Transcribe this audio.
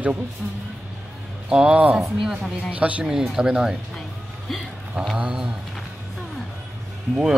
丈夫? 아, 刺身は食べない。 사시미 食べない. はい。 아, 뭐야?